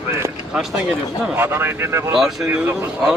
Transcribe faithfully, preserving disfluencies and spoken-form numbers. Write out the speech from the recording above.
Karşıdan geliyordun değil mi? Adana Edirne Karşıdan geliyordum.